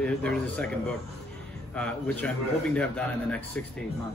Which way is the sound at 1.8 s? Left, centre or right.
Centre.